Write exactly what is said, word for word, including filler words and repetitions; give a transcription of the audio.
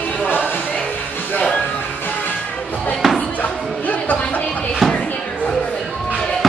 But he went, he went one day to daycare and he had to recover like three days.